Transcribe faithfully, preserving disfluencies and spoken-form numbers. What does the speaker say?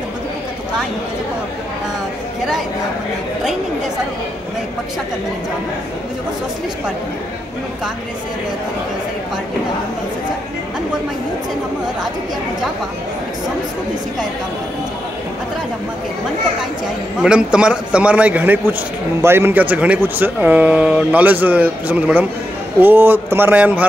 बदुकु कतो काय कजको खेराय ट्रेनिंग दे सारू मैं पक्षा करने जाऊँ मुझे को सोशलिस्ट पार्टी कांग्रेस सरी पार्टी मेंबर्स आणि वर मा यूथ से हम राजकीय जापा एक संस्कृति सिखाय काम करायचं अतरा जम्मा के मन तो काई चाहिए। मैडम, તમાર તમારના ઘણે કુછ બાઈ મન ક્યાં છે, ઘણે કુછ નોલેજ मैडम, वो તમારા यान.